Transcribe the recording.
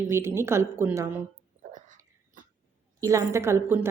వీటిని కలుపుకుందాము. ఇలా అంతా కలుపుకున్న.